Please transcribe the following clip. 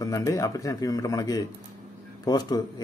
ఉందండి. Application fee మనకి post.